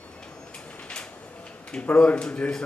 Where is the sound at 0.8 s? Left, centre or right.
Centre.